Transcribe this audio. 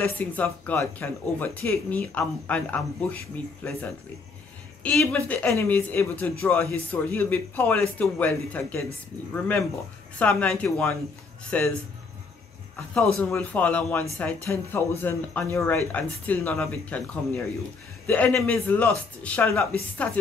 Blessings of God can overtake me and ambush me pleasantly. Even if the enemy is able to draw his sword, he'll be powerless to wield it against me. Remember, Psalm 91 says, 1,000 will fall on one side, 10,000 on your right, and still none of it can come near you. The enemy's lust shall not be satisfied.